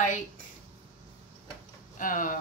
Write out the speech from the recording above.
Like.